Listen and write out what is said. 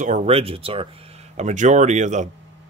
Or rigids, or a majority of the